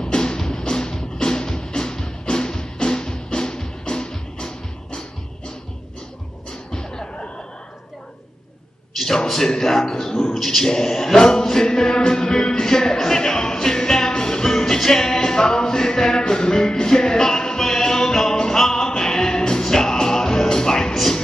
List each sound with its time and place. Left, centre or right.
0.0 s music: left
6.5 s music: left
8.9 s a sound: centre
9.4 s a man's voice: centre
10.7 s music: centre